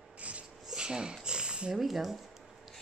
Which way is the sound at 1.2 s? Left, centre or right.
Right.